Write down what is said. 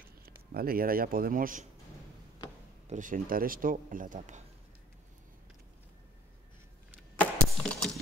¿Vale? Y ahora ya podemos presentar esto en la tapa.